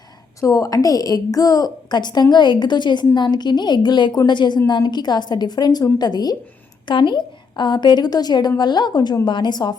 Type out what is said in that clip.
So అంటే egg ఖచ్చితంగా ఎగ్తో చేసిన దానికి ఎగ్ లేకుండా చేసిన దానికి కాస్త డిఫరెన్స్ ఉంటుంది. కానీ పెరుగుతో చేయడం వల్ల కొంచెం బాగానే సాఫ్ట్.